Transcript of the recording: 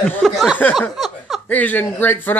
He's in great phenomenal.